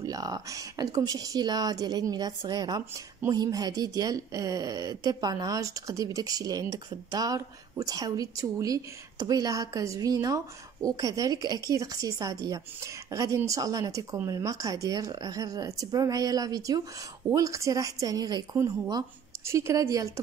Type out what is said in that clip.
ولا عندكم شي حفيله ديال عيد ميلاد صغيرة. مهم هذه ديال dépannage، تقضي بداكشي اللي عندك في الدار وتحاولي تولي طبيله هكا زوينة وكذلك أكيد اقتصادية. غادي ان شاء الله نعطيكم المقادير، غير تبعوا معايا la vidéo. والاقتراح الثاني غيكون هو فكرة ديال.